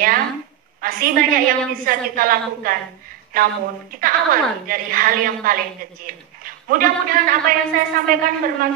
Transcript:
Masih banyak yang bisa kita lakukan, namun kita awali dari hal yang paling kecil. Mudah-mudahan apa yang saya sampaikan bermanfaat.